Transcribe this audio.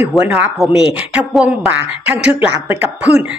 หัวหน้าพ่อแม่ ทั้งปวงบ่า ทั้งถึกลากไปกับพื้น